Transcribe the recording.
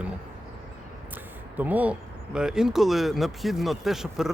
Тому інколи необхідно те, що